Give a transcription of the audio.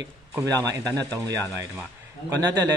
ကွန်ပျူတာမှာ internet သုံးလို့ရသွားပြီ။ဒီမှာ connected လဲ။